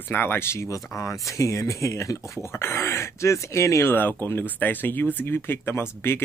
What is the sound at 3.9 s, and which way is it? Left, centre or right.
Speech, left.